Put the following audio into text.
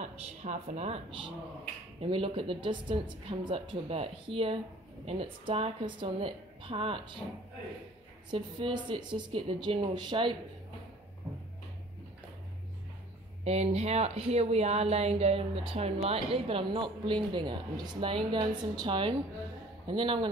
Half an arch, and we look at the distance, it comes up to about here, and it's darkest on that part. So first let's just get the general shape. And how here we are laying down the tone lightly, but I'm not blending it. I'm just laying down some tone, and then I'm going